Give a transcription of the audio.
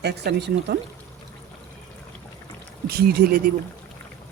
এক চামচ মতন ঘি ঢেলে দেব।